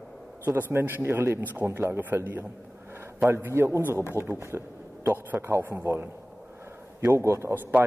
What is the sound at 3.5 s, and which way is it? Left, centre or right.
A man's voice, right.